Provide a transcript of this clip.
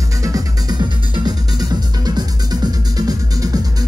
(no speech)